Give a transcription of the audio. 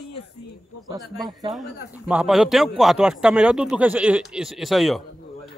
Só se baixar. Mas, rapaz, eu tenho quatro. Eu acho que tá melhor do que esse aí, ó.